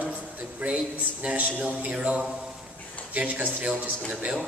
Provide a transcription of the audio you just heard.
The great national hero, Gjergj Kastrioti Skënderbeu.